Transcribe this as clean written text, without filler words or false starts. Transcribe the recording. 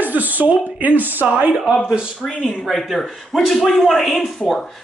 Is the soap inside of the screening right there, which is what you want to aim for.